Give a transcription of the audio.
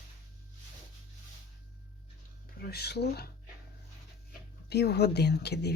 Пройшло півгодинки.